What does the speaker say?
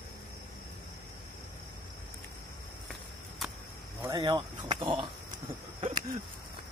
Nó đấy em ạ, nó to.